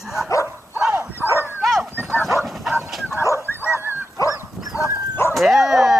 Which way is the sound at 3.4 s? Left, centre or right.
Left.